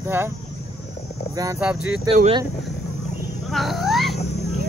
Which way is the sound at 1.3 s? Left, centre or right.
Centre.